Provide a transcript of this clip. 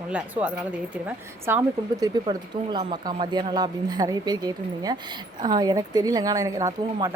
So அதனால் அதை ஏற்றிடுவேன். சாமி கும்பிட்டு திருப்பி படுத்து தூங்கலாமாக்கா மத்தியானம்லாம் அப்படின்னு நிறைய பேர் கேட்டிருந்தீங்க. எனக்கு தெரியலங்க. ஆனால் எனக்கு நான் தூங்க மாட்டேன்.